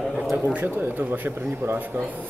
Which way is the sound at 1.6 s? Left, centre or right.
Right.